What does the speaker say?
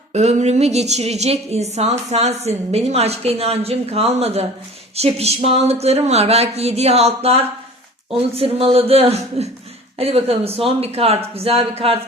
Ömrümü geçirecek insan sensin. Benim aşka inancım kalmadı. İşte pişmanlıklarım var. Belki yediği haltlar onu tırmaladı. Hadi bakalım, son bir kart. Güzel bir kart.